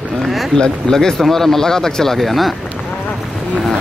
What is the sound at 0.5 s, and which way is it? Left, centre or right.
Speech, centre.